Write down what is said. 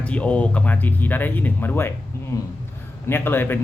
GO กับงาน GT ได้ที่ 1 มาด้วย อันเนี้ยก็เลยเป็น